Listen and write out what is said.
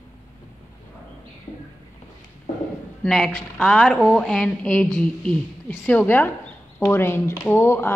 Next RONAGE, इससे हो गया ऑरेंज, ORANGE।